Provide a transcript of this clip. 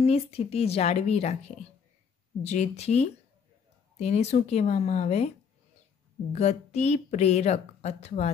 સ્થિતિ જાળવી રાખે, જેથી તેને શું કહેવામાં આવે? ગતિ પ્રેરક અથવા.